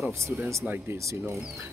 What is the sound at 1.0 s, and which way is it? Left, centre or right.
Speech, right.